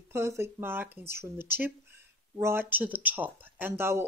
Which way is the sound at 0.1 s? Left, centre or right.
Centre.